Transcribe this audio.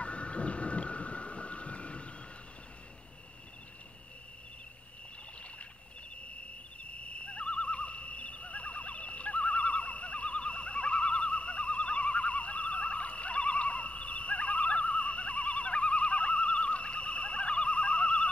(no speech)